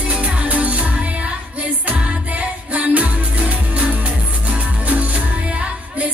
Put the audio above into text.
La playa, l'estate, la notte, la festa, la playa.